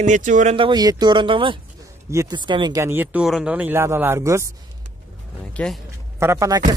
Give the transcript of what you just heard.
Necha o'rindiq bu? 7 o'rindiqmi? 7 skamenkani 7 o'rindiqli Lada Largus. Aka, propan aka.